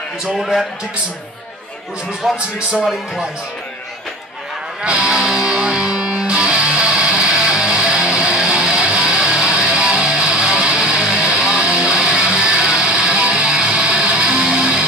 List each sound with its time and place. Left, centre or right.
0.4 s a man's voice: centre
2.2 s a man's voice: centre
4.8 s music: centre